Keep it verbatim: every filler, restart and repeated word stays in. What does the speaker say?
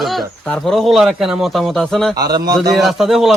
তারপরে হোলার একখানা মতামত আছে না? আরে মতামত- যদি রাস্তা দিয়ে হোলা।